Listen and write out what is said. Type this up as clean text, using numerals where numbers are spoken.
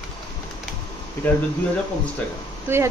এটা আসবে 2050 টাকা।